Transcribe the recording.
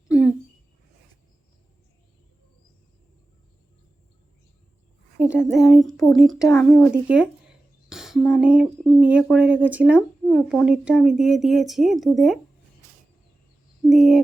এটাতে আমি পনিরটা আমি ওদিকে মানে ইয়ে করে রেখেছিলাম, পনিরটা আমি দিয়ে দিয়েছি দুধে দিয়ে।